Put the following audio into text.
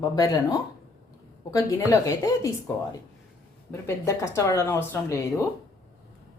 బొబ్బర్లను ఒక గిన్నెలోకి అయితే తీసుకోవాలి. మీరు పెద్ద కష్టపడాలని అవసరం లేదు.